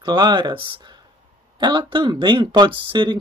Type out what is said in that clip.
claras, ela também pode ser